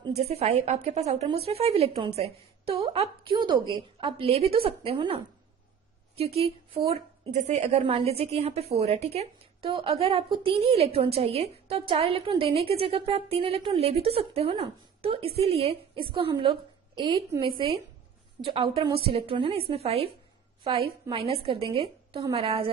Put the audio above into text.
जैसे 5 आपके पास outer most में 5 इलेक्ट्रॉन्स है, तो आप क्यों दोगे, आप ले भी तो सकते हो ना, क्योंकि 4, जैसे अगर मान लीजिए कि यहाँ पे 4 है, ठीक है, तो अगर आपको 3 ही इलेक्ट्रॉन चाहिए तो आप 4 इलेक्ट्रॉन देने की जगह पे आप 3 इलेक्ट्रॉन ले भी तो सकते हो ना। तो इसीलिए इसको हम लोग 8 में से जो outer most electron है ना, इसमें 5 5 माइनस कर देंगे तो हमारा आ जाएगा।